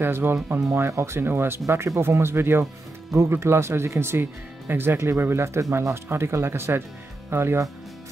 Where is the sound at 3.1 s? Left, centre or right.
Right.